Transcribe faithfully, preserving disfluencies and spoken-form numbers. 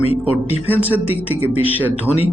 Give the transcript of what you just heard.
ও ডিফেন্সের দিক থেকে বিশ্বের ধনী।